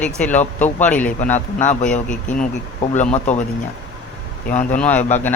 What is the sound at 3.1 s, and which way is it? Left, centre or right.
Speech, left.